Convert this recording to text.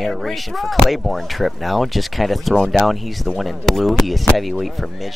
Aeration for Claiborne Tripp now, just kind of thrown down. He's the one in blue. He is heavyweight from